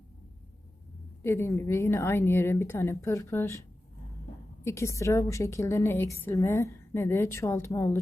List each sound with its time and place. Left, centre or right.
1.2 s a woman's voice: centre